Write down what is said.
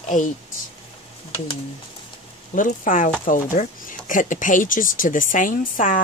The little file folder. Cut the pages to the same size.